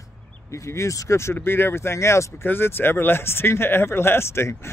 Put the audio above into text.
You can use Scripture to beat everything else because it's everlasting to everlasting.